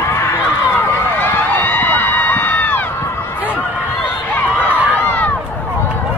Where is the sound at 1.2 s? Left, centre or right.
Left.